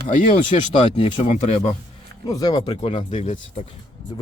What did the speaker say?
А є он ще штатні, якщо вам треба. Ну, Зева прикольно дивляться так.